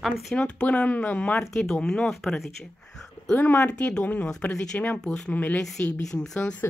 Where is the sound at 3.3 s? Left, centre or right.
Left.